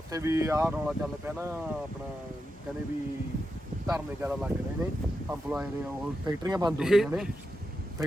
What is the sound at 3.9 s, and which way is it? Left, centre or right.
Speech, centre.